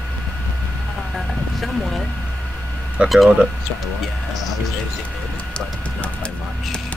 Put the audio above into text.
Somewhat. Okay, hold up. Sorry, what? Yes, it did, but not by much.